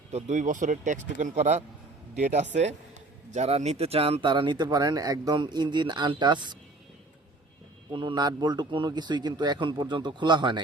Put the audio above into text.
তো 2 বছরের tax token করা ডেট আছে। যারা নিতে চান তারা নিতে পারেন। একদম ইঞ্জিন আনটাচ, কোনো নাট বল্টু কোনো কিছুই কিন্তু এখন পর্যন্ত খোলা হয় নাই।